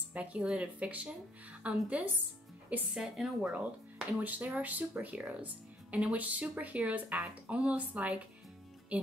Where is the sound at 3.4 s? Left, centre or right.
Centre.